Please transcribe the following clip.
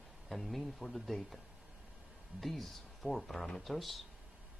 and mean for the data. These four parameters.